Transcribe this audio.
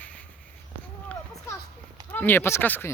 Подсказку. Не, подсказку.